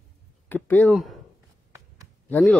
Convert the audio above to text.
¿Qué pedo? Ya ni lo